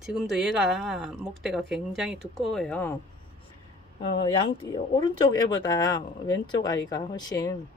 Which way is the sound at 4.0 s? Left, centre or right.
Left.